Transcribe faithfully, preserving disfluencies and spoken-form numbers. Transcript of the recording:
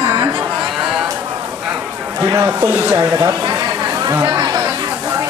ที่น่าปลื้มใจนะครับ อ่า